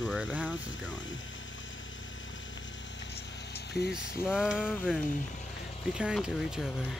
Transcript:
Where the house is going. Peace, love, and be kind to each other.